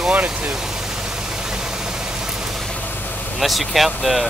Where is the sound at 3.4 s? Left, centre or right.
Centre.